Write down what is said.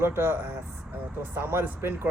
একটা তোমার summer spend.